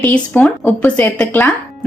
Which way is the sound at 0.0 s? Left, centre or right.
Centre.